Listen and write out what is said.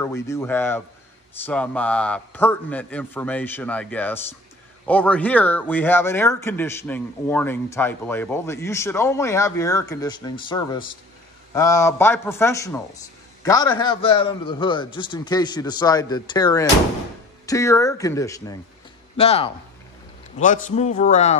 We do have some pertinent information, I guess. Over here, we have an air conditioning warning type label that you should only have your air conditioning serviced by professionals. Gotta have that under the hood just in case you decide to tear in to your air conditioning. Now, let's move around.